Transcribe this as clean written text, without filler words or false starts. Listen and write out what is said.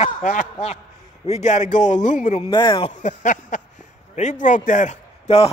We got to go aluminum now. They broke that. The